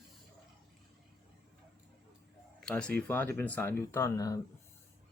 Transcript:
สายสีฟ้าจะเป็นสาย neutral นะครับ